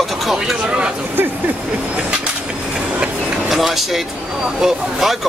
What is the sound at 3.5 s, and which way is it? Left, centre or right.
Speech, centre.